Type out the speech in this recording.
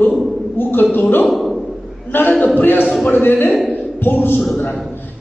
ஊக்கத்தோடும் நடக்க பிரயாசப்படுங்கன்னு பவுல் சொல்லுகிறார்.